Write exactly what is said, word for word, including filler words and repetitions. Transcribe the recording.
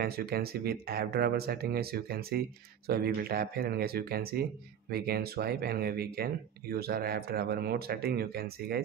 As you can see with app drawer setting guys, you can see, so we will tap here and guys you can see we can swipe and we can use our app drawer mode setting, you can see guys.